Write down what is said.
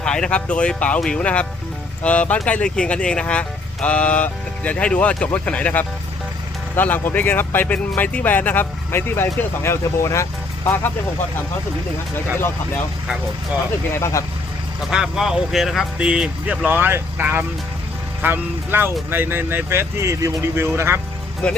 ขายนะครับ โดยป๋าหวิวนะครับ บ้านใกล้เรือนเคียงกันเองนะฮะ เดี๋ยวจะให้ดูว่าจบรถคันไหนนะครับ ด้านหลังผมได้ไงครับไปเป็นไมตี้แวนนะครับไมตี้แวนเครื่อง 2L Turbo นะฮะป๋าครับเดี๋ยวผมขอถามความรู้สึกนิดนึงครับหลังจากได้ลองขับแล้ว ครับผมก็ ความรู้สึกยังไงบ้างครับ สภาพก็โอเคนะครับ ดีเรียบร้อยตาม คำเล่าในเฟซที่รีวิวนะครับ เหมือน